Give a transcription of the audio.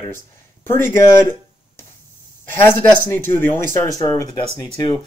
Pretty good. Has a Destiny 2, the only Star Destroyer with a Destiny 2.